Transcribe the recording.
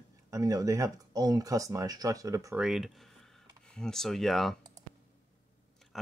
I mean, no, they have own customized trucks for the parade. So yeah.